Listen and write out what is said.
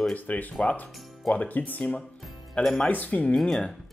2, 3, 4, corda aqui de cima. Ela é mais fininha.